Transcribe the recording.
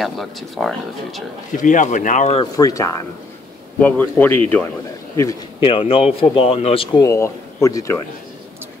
Look too far into the future. If you have an hour of free time, what are you doing with it? If you know, no football, no school, what are you doing?